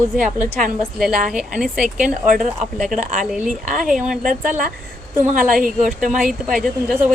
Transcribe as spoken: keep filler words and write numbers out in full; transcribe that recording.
हे आपलं छान बसलेलं आहे आणि सेकंड ऑर्डर आपल्याकडं आलेली आहे. म्हटलं चला, तुम्हाला ही गोष्ट माहीत पाहिजे तुमच्यासोबत.